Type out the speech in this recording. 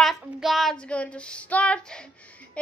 Wrath of God's going to start.